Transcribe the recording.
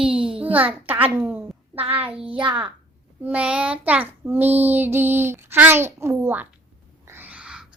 เหมือนกันได้ยาก แม้จะมีดีให้อวด